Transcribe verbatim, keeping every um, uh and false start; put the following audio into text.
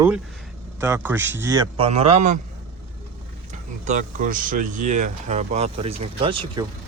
Руль. Також є панорама. Також є е, багато різних датчиків.